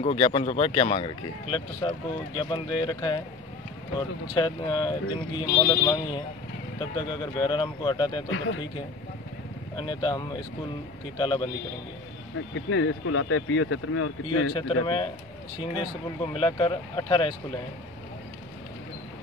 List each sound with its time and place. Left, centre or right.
0.0 s speech: left
4.4 s speech: centre
8.3 s speech: left
9.8 s speech: centre
12.5 s speech: left
14.5 s speech: centre
16.3 s speech: centre